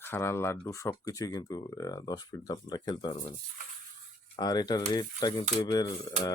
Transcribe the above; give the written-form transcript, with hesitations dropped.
খাড়া, লাড্ডু সব কিছুই কিন্তু 10 ফিট আপনারা খেলতে পারবেন। আর এটার রেটটা কিন্তু এবার।